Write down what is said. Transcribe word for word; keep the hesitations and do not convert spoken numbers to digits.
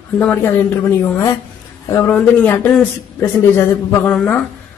அந்த மாதிரி அதை என்ட்ரு பண்ணிக்கோங்க. அதுக்கப்புறம் வந்து நீங்கள் அட்டண்டன்ஸ் பெர்சன்டேஜ் அதை எப்போ பார்க்கணும்னா.